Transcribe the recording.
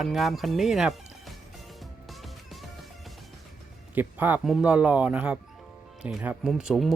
งามคันนี้นะครับ เก็บภาพมุมหล่อๆนะครับ นี่นะครับมุมสูง